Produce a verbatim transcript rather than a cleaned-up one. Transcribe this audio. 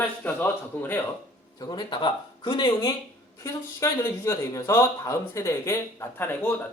시켜서 적응을 해요. 적응을 했다가 그 내용이 계속 시간이 들어 유지가 되면서 다음 세대에게 나타내고.